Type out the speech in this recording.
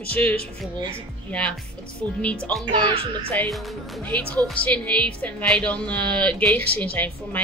Mijn zus bijvoorbeeld, ja, het voelt niet anders omdat zij dan een hetero gezin heeft en wij dan gay gezin zijn. Voor mij.